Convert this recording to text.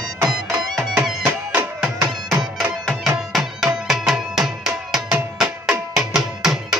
(no speech)